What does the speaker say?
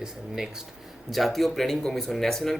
Next, জাতীয় planning commission, national.